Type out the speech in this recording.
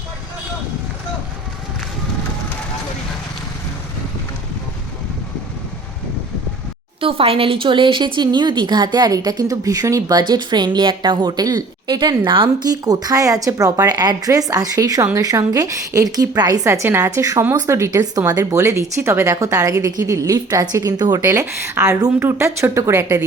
তো ফাইনালি চলে এসেছি নিউ দীঘাতে, আর এটা কিন্তু ভীষণই বাজেট ফ্রেন্ডলি একটা হোটেল। এটার নাম কি, কোথায় আছে, প্রপার অ্যাড্রেস আর সেই সঙ্গে সঙ্গে এর কি প্রাইস আছে না আছে সমস্ত ডিটেলস তোমাদের বলে দিচ্ছি। তবে দেখো তার আগে দেখিয়ে দিই, লিফট আছে কিন্তু হোটেলে, আর রুম ট্যুরটা ছোট্ট করে একটা।